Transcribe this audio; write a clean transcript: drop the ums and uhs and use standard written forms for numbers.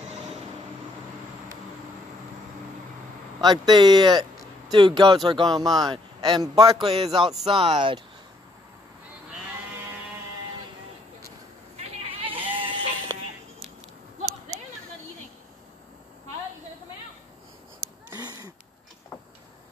Like the two goats are going to mine. And Barkley is outside. Look, they're not done eating. Kyle, you gonna come out?